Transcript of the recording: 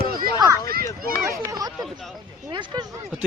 Восьмий год. Ну я ж кажу.